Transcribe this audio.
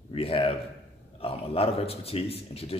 We have a lot of expertise in traditional.